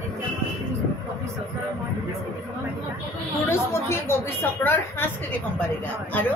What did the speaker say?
এতিয়া মই কবি চক্ৰৰ মই সাংস্কৃতিক সম্পাদিকা। সূৰুযমুখী কবি চক্ৰৰ সাংস্কৃতিক সম্পাদিকা। আৰু?